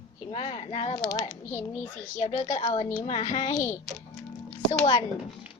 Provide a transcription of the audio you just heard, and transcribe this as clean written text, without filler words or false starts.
เห็นว่าน้าเราบอกว่าเห็นมีสีเขียวด้วยก็เอาอันนี้มาให้ ส่วน